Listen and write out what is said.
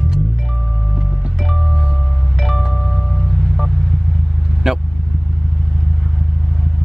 Nope.